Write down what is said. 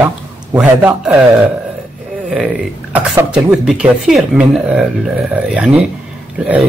وهذا أكثر تلوث بكثير من يعني.